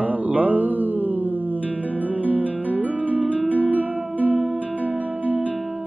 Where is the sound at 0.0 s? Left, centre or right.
Right.